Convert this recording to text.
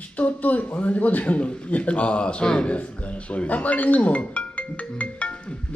人と同じことやるの嫌なああ、そういう意味ですから。そういう意味。あまりにも。